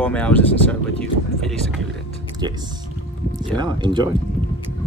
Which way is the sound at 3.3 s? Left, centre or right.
Centre.